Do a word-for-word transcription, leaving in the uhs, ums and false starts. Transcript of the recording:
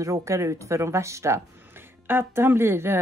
Råkar ut för de värsta. Att han blir.